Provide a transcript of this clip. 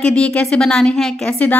के दिए कैसे बनाने हैं, कैसे दान।